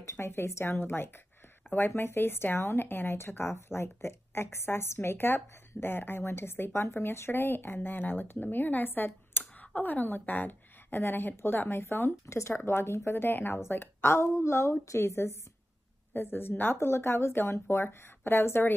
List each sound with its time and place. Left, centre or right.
0.0 s a woman's voice: left